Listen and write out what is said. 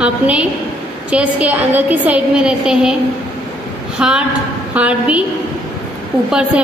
अपने चेस्ट के अंदर की साइड में रहते हैं। हार्ट भी ऊपर से।